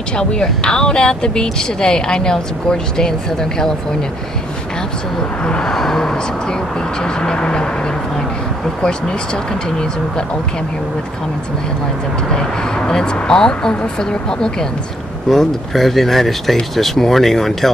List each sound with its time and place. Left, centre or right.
0.2 s speech: left
5.4 s speech: left
5.7 s speech: centre
8.8 s speech: left
12.3 s speech: centre
15.2 s speech: centre